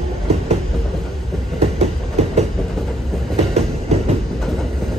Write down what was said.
(no speech)